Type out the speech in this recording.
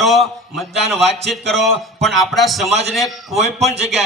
મતદાન વાતચીત કરો, પણ આપણા સમાજને કોઈ પણ જગ્યાએ.